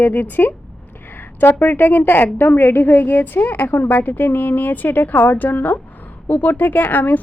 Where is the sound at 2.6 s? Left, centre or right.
Left.